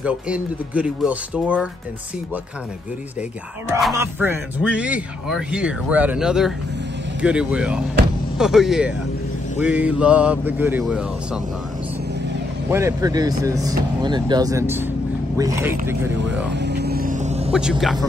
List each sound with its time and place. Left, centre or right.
0.0 s speech: centre
3.7 s speech: centre
12.7 s speech: centre
16.5 s vehicle: right
17.5 s speech: centre